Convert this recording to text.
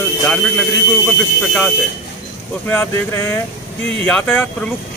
धार्मिक नगरी के ऊपर विश्व प्रकाश है, उसमें आप देख रहे हैं कि यातायात प्रमुख।